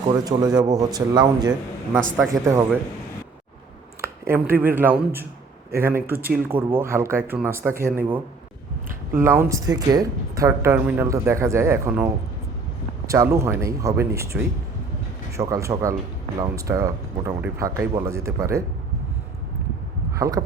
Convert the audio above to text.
করে চলে যাব হচ্ছে লাউঞ্জে, নাস্তা খেতে হবে। এমটিবির লাউঞ্জ, এখানে একটু চিল করব, হালকা একটু নাস্তা খেয়ে নিব। লাউঞ্জ থেকে থার্ড টার্মিনালটা দেখা যায়, এখনও চালু হয় নাই, হবে নিশ্চয়ই। সকাল সকাল লাউঞ্জটা মোটামুটি ফাঁকাই বলা যেতে পারে, হালকা।